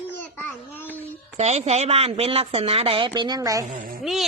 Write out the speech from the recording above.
ใส ใสบ้านเป็นลักษณะใด เป็นจั่งใด นี่